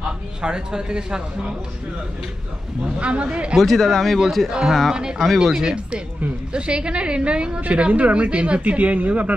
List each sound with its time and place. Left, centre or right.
0.4 s a woman's voice: right
3.0 s speech: right
3.5 s speech: centre
6.5 s a woman's voice: right
7.6 s speech: right